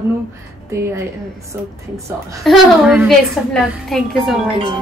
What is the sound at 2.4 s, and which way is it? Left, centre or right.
A woman's voice, centre.